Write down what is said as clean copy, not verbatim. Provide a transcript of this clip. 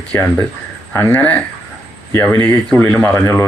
ാണ്ട് അങ്ങനെ യവനികയ്ക്കുള്ളിൽ മറഞ്ഞുള്ള.